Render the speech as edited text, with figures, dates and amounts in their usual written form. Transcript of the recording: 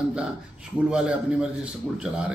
School वाले अपनी मर्जी से स्कूल चला रहे।